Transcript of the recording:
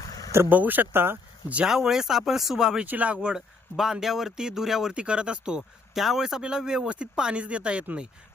तर बघू शकता, ज्या वेळेस आपण सुबाभळीची लागवड बांध्यावरती धुऱ्यावरती करत असतो त्यावेळेस आपल्याला व्यवस्थित पाणीच देता येत नाही.